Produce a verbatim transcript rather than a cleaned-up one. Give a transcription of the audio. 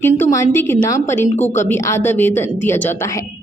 किंतु मानदेय के नाम पर इनको कभी आधा वेतन दिया जाता है।